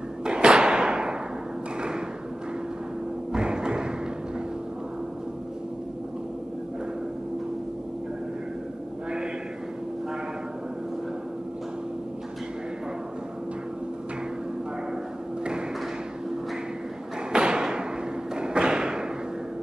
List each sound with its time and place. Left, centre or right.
0.2 s thump: right
3.3 s thump: right
17.3 s thump: right